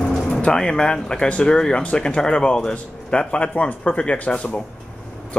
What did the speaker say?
I'm telling you, man, like I said earlier, I'm sick and tired of all this. That platform is perfectly accessible. It's